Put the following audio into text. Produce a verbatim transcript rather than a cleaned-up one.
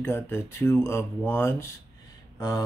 Got the Two of Wands. Um,